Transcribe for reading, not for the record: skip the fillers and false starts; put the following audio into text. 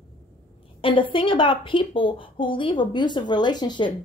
And the thing about people who leave abusive relationships